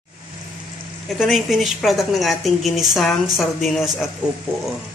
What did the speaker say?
Ito na yung finished product ng ating ginisang sardinas at upo. Oh.